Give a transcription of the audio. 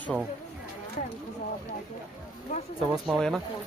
Шов. Це у вас малина?